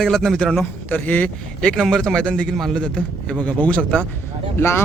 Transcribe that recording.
गेलात ना मित्रांनो, तर हे एक नंबरचं मैदान देखील मानलं जातं. हे बघा, बघू शकता लांब.